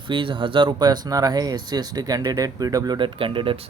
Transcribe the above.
Fees 1000 रुपये असणार आहे. SC, ST candidate, PWD candidates.